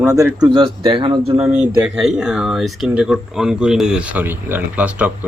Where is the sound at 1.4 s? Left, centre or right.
Centre.